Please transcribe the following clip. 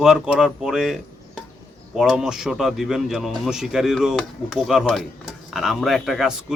ব্যবহার করার পরে পরামর্শটা দিবেন যেন অন্য শিকারীরও উপকার হয়। আর আমরা একটা কাজ করি।